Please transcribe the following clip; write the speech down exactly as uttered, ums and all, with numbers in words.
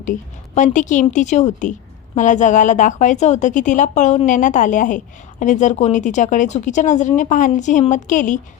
पण ती किमतीची होती. मला जगाला दाखवायचं होतं की तिला पळवून नेण्यात आले आहे आणि जर कोणी तिच्याकडे चुकीच्या नजरेने पाहण्याची हिंमत केली.